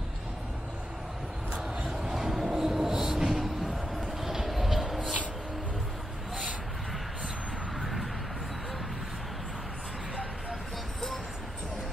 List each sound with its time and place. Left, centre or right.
2.1 s train: centre
2.4 s music: centre
7.8 s a sound: centre